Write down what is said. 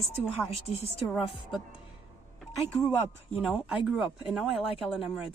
Is too harsh, this is too rough, but I grew up, you know, I grew up, and now I like Ellen Mreds.